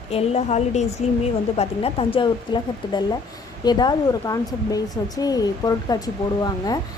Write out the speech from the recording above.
எல்லா ஹாலிடேஸ்லேயுமே வந்து பார்த்திங்கன்னா தஞ்சாவூர் திலகர் திடலில் ஏதாவது ஒரு கான்செப்ட் பேஸ் வச்சு பொருட்காட்சி போடுவாங்க.